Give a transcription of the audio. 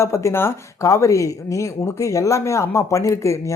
பார்த்தீங்கன்னா காவேரி, நீ உனக்கு எல்லாமே அம்மா பண்ணிருக்கு, நீ.